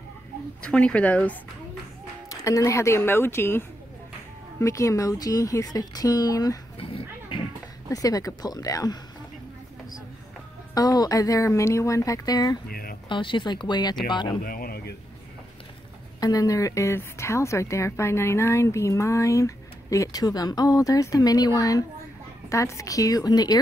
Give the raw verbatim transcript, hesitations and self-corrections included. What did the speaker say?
twenty for those. And then they have the emoji. Mickey emoji. He's fifteen. Let's see if I could pull him down. Oh, is there a mini one back there? Yeah. Oh, she's like way at the bottom. You gonna hold that one, I'll get it. And then there is towels right there. five ninety-nine, be mine. You get two of them. Oh, there's the mini one. That's cute. And the ear.